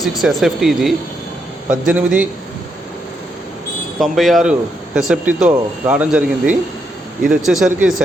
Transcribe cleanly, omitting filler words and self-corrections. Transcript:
6 SFT ఇది 1896 SFTతో రావడం జరిగింది. ఇది వచ్చేసరికి.